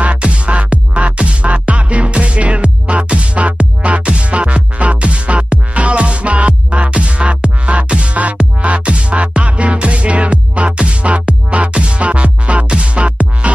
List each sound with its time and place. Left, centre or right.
0.0 s music: right